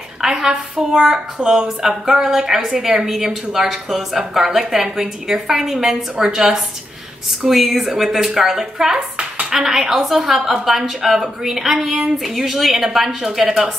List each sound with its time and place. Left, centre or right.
0.2 s a woman's voice: centre